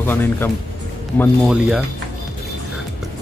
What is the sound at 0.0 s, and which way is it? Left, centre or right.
Speech, centre.